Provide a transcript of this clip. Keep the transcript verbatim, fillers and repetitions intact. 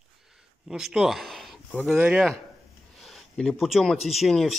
Ну что, благодаря или путем отсечения.